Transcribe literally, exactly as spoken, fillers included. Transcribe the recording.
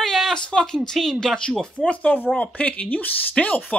Ass fucking team got you a fourth overall pick and you still fucking.